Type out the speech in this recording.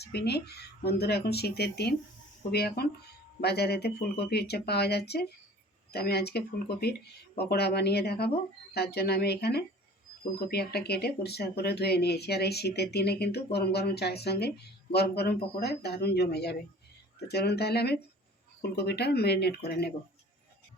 Recipe নিয়ে। বন্ধুরা, এখন শীতের দিন, খুবই এখন বাজারেতে ফুলকপি হচ্ছে পাওয়া যাচ্ছে। তো আমি আজকে ফুলকপির পকোড়া বানিয়ে দেখাবো। তার জন্য আমি এখানে ফুলকপি একটা কেটে পরিষ্কার করে ধুয়ে নিয়েছি। আর এই শীতের দিনে কিন্তু গরম গরম চায়ের সঙ্গে গরম গরম পকোড়া দারুণ জমে যাবে। তো চলুন তাহলে আমি ফুলকপিটা ম্যারিনেট করে নেব।